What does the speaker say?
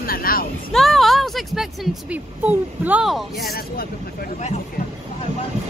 That loud. No, I was expecting it to be full blast. Yeah, that's why I put my phone in my pocket.